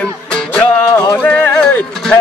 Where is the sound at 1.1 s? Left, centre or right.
Left.